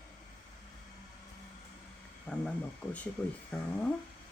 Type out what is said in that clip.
맘마 먹고 쉬고 있어.